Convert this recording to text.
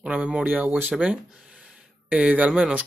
Una memoria USB de al menos